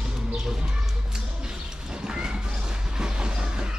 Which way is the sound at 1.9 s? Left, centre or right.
Right.